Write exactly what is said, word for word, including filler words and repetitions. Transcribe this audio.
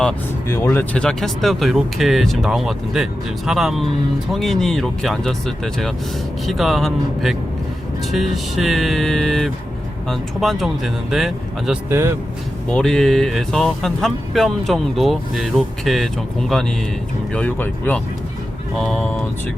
이게 원래 제작했을 때부터 이렇게 지금 나온 것 같은데, 지금 사람 성인이 이렇게 앉았을 때 제가 키가 한 백칠십 한 초반 정도 되는데 앉았을 때 머리에서 한 한 뼘 정도, 네, 이렇게 좀 공간이 좀 여유가 있고요. 어, 지금.